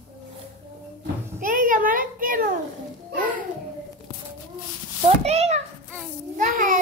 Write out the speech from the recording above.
ते जमाना ते.